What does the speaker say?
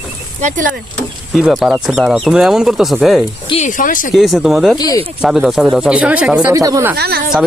গাড়ি চালাবেন। কি ব্যাপার? আচ্ছা দাঁড়াও, তুমি এমন করতেছো কে? কি সমস্যা? কি হয়েছে তোমাদের? কি? চাবি দাও, চাবি দাও, চাবি দাও। সমস্যা কি? চাবি দেবো না। চাবি।